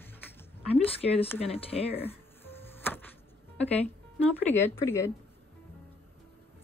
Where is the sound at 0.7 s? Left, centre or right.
Left.